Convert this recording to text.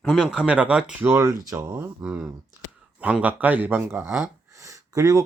후면 카메라가 dual이죠. 광각과 일반각. 그리고